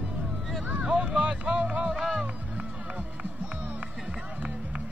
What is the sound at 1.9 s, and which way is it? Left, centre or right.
Music, centre.